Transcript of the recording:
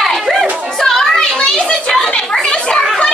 So, all right, ladies and gentlemen, we're going to start putting.